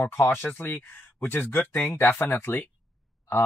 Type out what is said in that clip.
Cautiously, which is good thing, definitely.